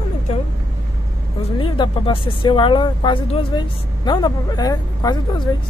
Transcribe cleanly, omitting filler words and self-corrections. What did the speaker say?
Então, Deus me livre, dá pra abastecer o Arla quase duas vezes. Não, dá pra, quase duas vezes.